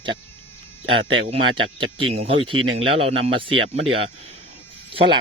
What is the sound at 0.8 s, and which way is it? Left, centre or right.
Speech, right.